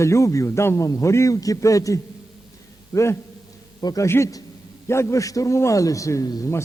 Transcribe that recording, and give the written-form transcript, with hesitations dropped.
Люблю, дам вам горівки пити. Ви покажіть, як ви штурмувалися з.